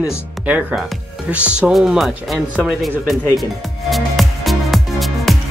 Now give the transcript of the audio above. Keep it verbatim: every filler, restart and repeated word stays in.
This aircraft. There's so much, and so many things have been taken.